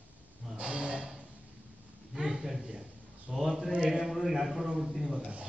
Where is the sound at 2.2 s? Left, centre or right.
Right.